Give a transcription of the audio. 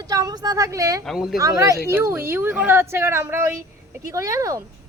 চামচ না থাকলে আঙুল দিয়ে আমরা you you করে হচ্ছে, কারণ আমরা ওই কি করি জানো?